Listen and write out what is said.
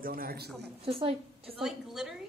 Don't actually. Just like Is it like glittery?